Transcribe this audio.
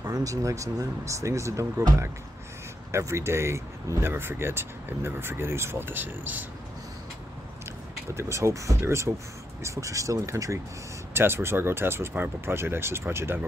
Arms and legs and limbs, things that don't grow back. Every day, never forget, and never forget whose fault this is. But there was hope. There is hope. These folks are still in country. Task Force Argo, Task Force Pineapple, Project X, Project Dynamo,